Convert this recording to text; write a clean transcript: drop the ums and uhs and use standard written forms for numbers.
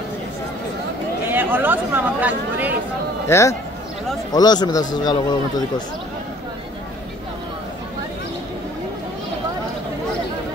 Ολόσωμα άμα βγάλεις μπορείς. Ολόσωμη θα σας βγάλω εγώ με το δικό σου.